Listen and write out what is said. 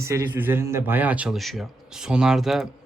Serisi üzerinde bayağı çalışıyor. Sonar'da.